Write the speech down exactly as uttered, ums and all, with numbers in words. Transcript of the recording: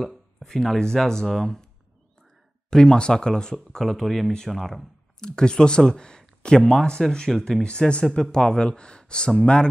Finalizează prima sa călătorie misionară. Hristos îl chemase și îl trimisese pe Pavel să meargă.